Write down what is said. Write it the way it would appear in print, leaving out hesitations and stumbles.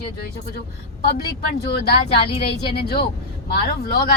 જોઈ શકો છો, પબ્લિક પણ જોરદાર ચાલી રહી છે. અને જો મારો વ્લોગ.